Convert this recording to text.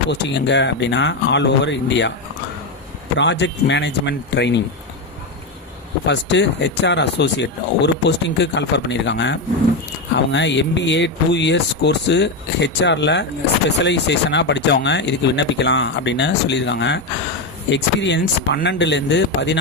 Posting எங்கே அப்படின்னா all over India. Project management training. First HR associate ஒரு போஸ்டிங்க்கு call for பண்ணியிருக்காங்க. அவங்க MBA 2 years course ஹெச்ஆரில் ஸ்பெஷலைசேஷனாக படித்தவங்க இதுக்கு விண்ணப்பிக்கலாம் அப்படின்னு சொல்லியிருக்காங்க. எக்ஸ்பீரியன்ஸ் 12லேருந்து 14.